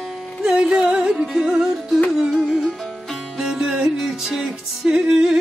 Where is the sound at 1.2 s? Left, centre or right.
Centre.